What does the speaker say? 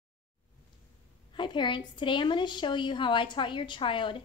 Hi parents, today I'm going to show you how I taught your child